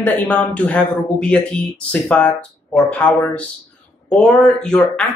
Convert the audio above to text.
The Imam to have Rububiyyati, sifat, or powers, or your